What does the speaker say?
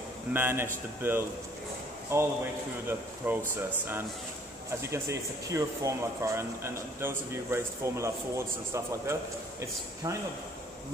Managed the build all the way through the process, and as you can see, it's a pure Formula car, and those of you who raced Formula Fords and stuff like that, it's kind of